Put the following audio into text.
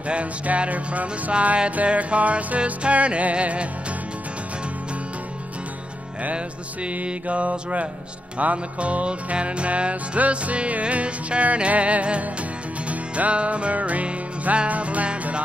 And scatter from the side, their course is turning. As the seagulls rest on the cold cannon nest, the sea is churning. The Marines have landed.